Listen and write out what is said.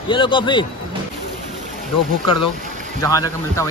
ये लो कॉफी। दो भूख कर दो, जहाँ जाकर मिलता है।